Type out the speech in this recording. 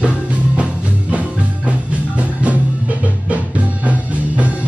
(no speech)